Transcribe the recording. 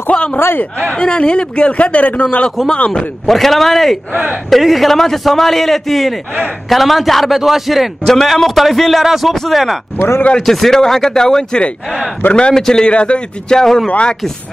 Ku amraye inaan hilib geel ka dheragno nala kuma amrin. War kalamaaney, idinka kalamaanta Soomaaliya lee tihiine, kalamaantii Carbeed waa shireen. Jameeca mukhtalifiin leeraa suubsadeena. Warunuga Aljasiira waxaan ka daawan jiray barnaamij la yidhaahdo Itijaahul Mucaakis.